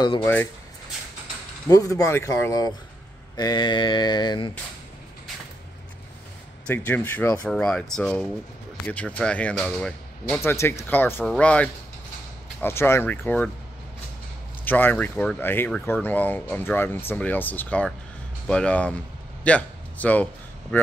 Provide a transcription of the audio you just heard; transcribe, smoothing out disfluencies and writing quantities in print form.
Of the way, move the Monte Carlo and take Jim Chevelle for a ride. So get your fat hand out of the way. Once I take the car for a ride, I'll try and record. I hate recording while I'm driving somebody else's car, but yeah, so I'll be